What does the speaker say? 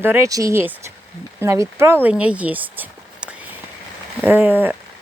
До речі, є. На відправлення є.